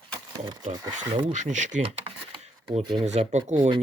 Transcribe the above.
От так ось наушнички. От вони запаковані.